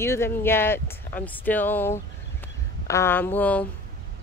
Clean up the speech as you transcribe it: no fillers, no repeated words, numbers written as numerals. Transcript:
Them yet. I'm still, well,